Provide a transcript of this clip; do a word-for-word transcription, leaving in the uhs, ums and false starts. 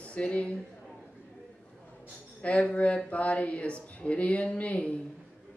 City. Everybody is pitying me.